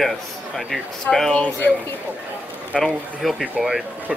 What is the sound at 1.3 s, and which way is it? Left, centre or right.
Speech, left.